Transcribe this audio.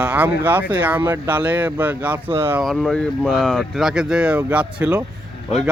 আম গাছ, এই আমের ডালে গাছ অন্য ট্রাকে যে গাছ ছিল ওই।